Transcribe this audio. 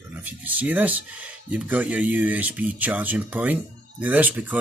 Don't know if you can see this. You've got your USB charging point. Now this, because